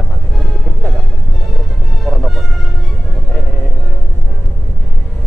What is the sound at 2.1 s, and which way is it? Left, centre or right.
Music, centre.